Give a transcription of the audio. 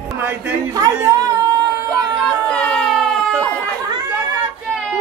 Hallo!